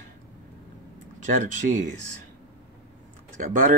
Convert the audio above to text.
Cheddar cheese. It's got butter.